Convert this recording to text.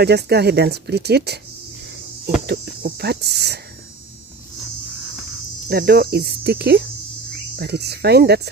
I'll just go ahead and split it into equal parts. The dough is sticky, but it's fine. That's